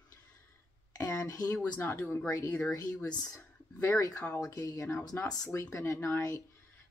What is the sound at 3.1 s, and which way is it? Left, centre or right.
Speech, left.